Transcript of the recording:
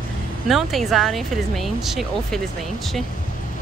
Não tem Zara, infelizmente, ou felizmente.